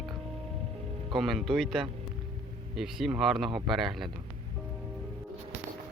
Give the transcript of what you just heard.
Коментуйте і всім гарного перегляду.